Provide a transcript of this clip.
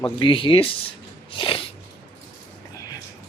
Magbihis.